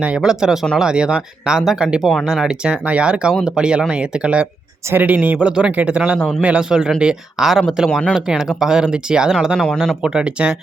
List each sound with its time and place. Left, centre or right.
0.2 s speech: centre
2.0 s speech: centre
2.2 s speech: centre
2.8 s speech: right
4.9 s speech: right
5.4 s speech: right; by 10.1 s centre